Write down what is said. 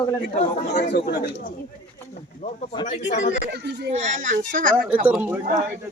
মাংস।